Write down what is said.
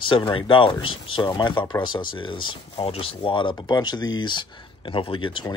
$7 or $8. So my thought process is I'll just lot up a bunch of these and hopefully get 20